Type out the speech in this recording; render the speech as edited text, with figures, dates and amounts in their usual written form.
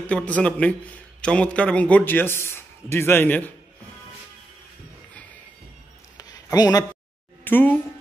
দেখতে পারতেছেন আপনি, চমৎকার এবং গর্জিয়াস ডিজাইনের। এবং ওনার টু।